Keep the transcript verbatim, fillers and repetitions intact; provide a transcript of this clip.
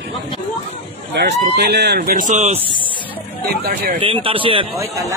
Gars Propeller versus Team Tarsier. Team Tarsier. Oy, tala.